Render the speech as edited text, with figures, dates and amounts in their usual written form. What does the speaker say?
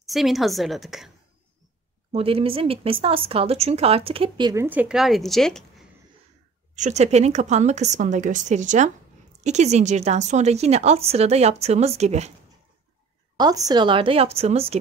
Zemin hazırladık. Modelimizin bitmesine az kaldı çünkü artık hep birbirini tekrar edecek. Şu tepenin kapanma kısmında göstereceğim. 2 zincirden sonra yine alt sırada yaptığımız gibi, alt sıralarda yaptığımız gibi.